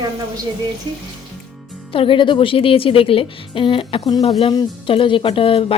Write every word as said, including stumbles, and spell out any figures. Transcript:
রান্না বসিয়ে দিয়েছি। তরকারিটা তো বসিয়ে দিয়েছি দেখলে, এখন ভাবলাম চলো যে কটা।